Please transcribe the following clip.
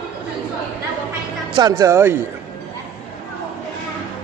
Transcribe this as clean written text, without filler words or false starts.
站着而已。